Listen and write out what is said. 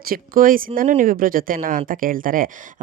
ಚಿಕ್ಕ ವಯಸ್ಸಿಂದನೂ ನೀವಿಬ್ಬರು ಜೊತೆನಾ ಅಂತ ಕೇಳ್ತಾರೆ.